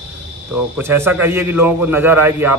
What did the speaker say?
तो कुछ ऐसा करिए कि लोगों को नज़र आए कि आप।